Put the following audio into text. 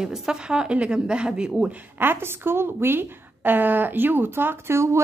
الصفحة اللي جنبها بيقول at school we you talk to.